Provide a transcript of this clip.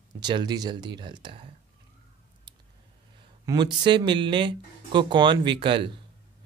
जल्दी जल्दी ढलता है। मुझसे मिलने को कौन विकल।